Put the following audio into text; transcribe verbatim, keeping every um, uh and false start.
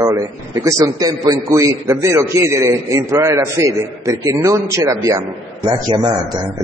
E questo è un tempo in cui davvero chiedere e implorare la fede, perché non ce l'abbiamo. La chiamata.